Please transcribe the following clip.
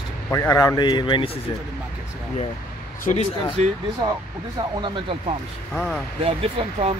Okay, around the rainy season. Into the markets, yeah. Yeah. So these you can see these are ornamental palms. There are different palms.